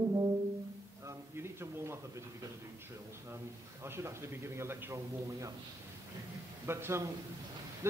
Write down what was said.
You need to warm up a bit if you're going to do trills. I should actually be giving a lecture on warming up. But